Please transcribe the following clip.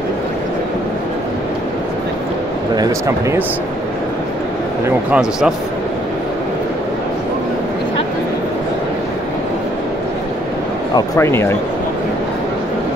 I don't know who this company is. They're doing all kinds of stuff. Oh, Cranio.